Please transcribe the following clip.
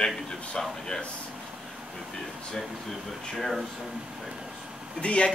Executive sauna, yes, with the executive chairs and tables. The